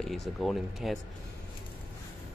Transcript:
Is a golden cat.